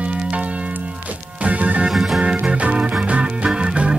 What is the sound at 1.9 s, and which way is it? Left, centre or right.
Music, centre.